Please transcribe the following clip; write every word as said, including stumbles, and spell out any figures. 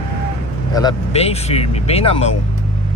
Ela é bem firme, bem na mão.